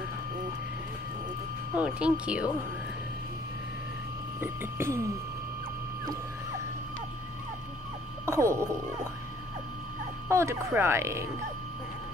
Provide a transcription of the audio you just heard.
Oh, thank you. Oh, all the crying.